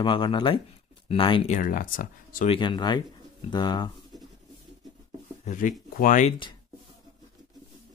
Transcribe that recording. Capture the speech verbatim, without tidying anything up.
जम्मा गर्नलाई nine year लाग्छ। So we can write the required.